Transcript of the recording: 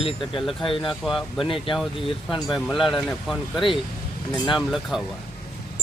વહેલી તકે લખાવી નાખવા. બને ત્યાં સુધી ઇરફાનભાઈ મલાડાને ફોન કરી અને નામ લખાવવા.